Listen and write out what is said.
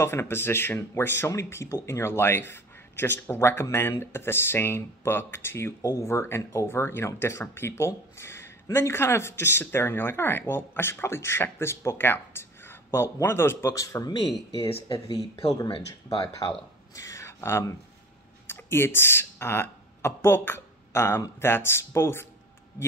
In a position where so many people in your life just recommend the same book to you over and over, you know, different people. And then you kind of just sit there and you're like, all right, well, I should probably check this book out. Well, one of those books for me is The Pilgrimage by Paulo. It's a book that's both,